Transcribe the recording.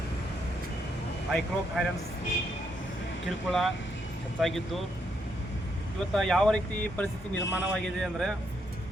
Micro finance ಕಿರುಕುಳ ಹೆಚ್ಚಾಗಿದ್ದು, ಇವತ್ತು ಯಾವ ರೀತಿ ಪರಿಸ್ಥಿತಿ ನಿರ್ಮಾಣವಾಗಿದೆ ಅಂದರೆ.